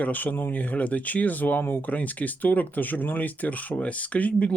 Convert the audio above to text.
Шановні глядачі, з вами український історик та журналіст Ігор Швець. Скажіть, будь